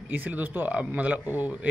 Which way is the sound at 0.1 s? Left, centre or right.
Right.